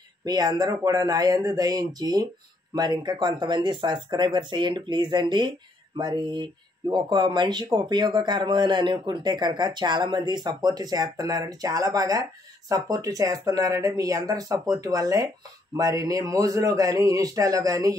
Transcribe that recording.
మీ అందరూ కూడా నా యందు దయించి మరి ఇంకా కొంతమంది సబ్స్క్రైబర్స్ చేయండి ప్లీజ్ అండి. మరి ఒక మనిషికి ఉపయోగకరమని అనుకుంటే కనుక చాలామంది సపోర్ట్ చేస్తున్నారండి, చాలా బాగా సపోర్ట్ చేస్తున్నారండి. మీ అందరి సపోర్ట్ వల్లే మరి నేను మోజులో కానీ ఇన్స్టాలో కానీ.